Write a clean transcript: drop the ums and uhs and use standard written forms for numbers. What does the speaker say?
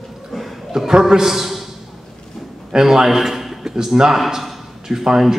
The purpose in life is not to find